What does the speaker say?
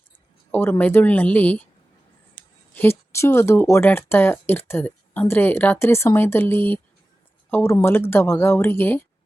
ಅವ್ರ ಮೆದುಳಿನಲ್ಲಿ ಹೆಚ್ಚು ಅದು ಓಡಾಡ್ತಾ ಇರ್ತದೆ. ಅಂದರೆ ರಾತ್ರಿ ಸಮಯದಲ್ಲಿ ಅವರು ಮಲಗಿದವಾಗ ಅವರಿಗೆ.